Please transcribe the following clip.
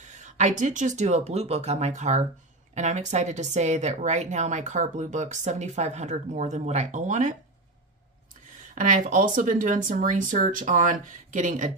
I did just do a Bluebook on my car, and I'm excited to say that right now my car Blue Book's 7,500 more than what I owe on it. And I have also been doing some research on getting a